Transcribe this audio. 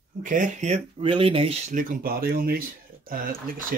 Okay, yeah, really nice looking body on these. Like I say,